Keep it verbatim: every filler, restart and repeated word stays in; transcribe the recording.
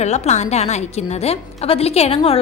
ഉള്ള പ്ലാന്റാണ് അയക്കുന്നത്. അപ്പോൾ അതിൽ കിഴങ്ങുള്ള.